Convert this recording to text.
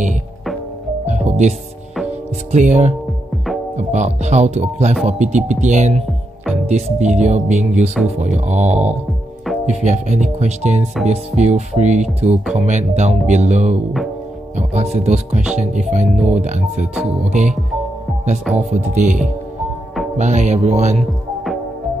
I hope this is clear about how to apply for PTPTN and this video being useful for you all. If you have any questions, please feel free to comment down below. I'll answer those questions if I know the answer to, okay? That's all for today. Bye everyone.